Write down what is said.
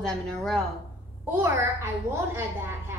Them in a row. Or I won't add that.